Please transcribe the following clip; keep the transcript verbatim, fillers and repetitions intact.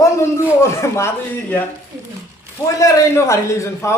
বন্ধু, মা তুই গিয়া পয়লা রেইনো হারিলেছেন।